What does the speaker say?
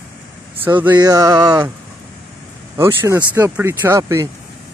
So the ocean is still pretty choppy.